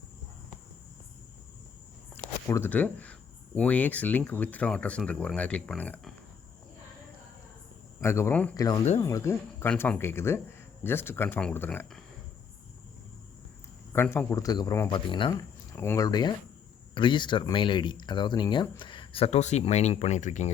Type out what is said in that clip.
கொடுத்துட்டு OX link withdraw அட்ரஸ்ன்னு இருக்கு பாருங்க, அதை கிளிக் பண்ணுங்கள். அதுக்கப்புறம் கீழே வந்து உங்களுக்கு கன்ஃபார்ம் கேட்குது, ஜஸ்ட் கன்ஃபார்ம் கொடுத்துருங்க. கன்ஃபார்ம் கொடுத்ததுக்கப்புறமா பார்த்தீங்கன்னா உங்களுடைய register mail ID, அதாவது நீங்கள் சட்டோசி மைனிங் பண்ணிகிட்ருக்கீங்க.